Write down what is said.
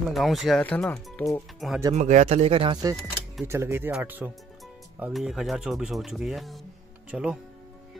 मैं गांव से आया था ना, तो वहाँ जब मैं गया था लेकर यहाँ से, ये चल गई थी 800, अभी 1024 हो चुकी है। चलो।